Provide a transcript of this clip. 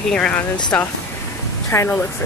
Around and stuff, trying to look for